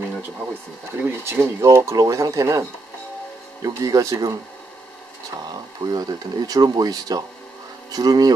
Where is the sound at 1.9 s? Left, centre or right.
Right.